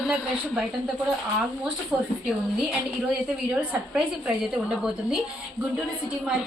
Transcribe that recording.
Crush బయటంతా కూడా almost 450 ఉంది. And ఈ రోజు అయితే వీడియోలో సర్ప్రైజింగ్ ప్రైస్ అయితే ఉండబోతుంది. Guntur city market.